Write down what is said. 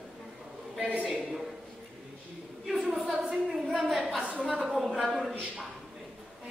Per esempio, io sono stato sempre un grande appassionato compratore di scarpe.